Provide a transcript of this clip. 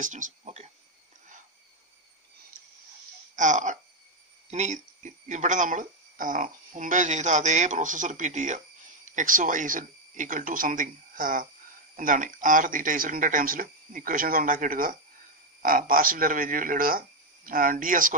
Distance. Okay, ഇനി ഇവിടെ നമ്മൾ മുമ്പേ ചെയ്ത അതേ പ്രോസസ്സ് റിപ്പീറ്റ് ചെയ്യുക. X y z equal to something, എന്താണ് ആർ തീറ്റ ഇസഡിന്റെ ടേംസിൽ ഇക്വേഷൻസ് ഉണ്ടാക്കിയെടുക്കുക, പാർഷ്യൽ ഡെറിവേറ്റീവ് ഇടുക, ഡി എസ്.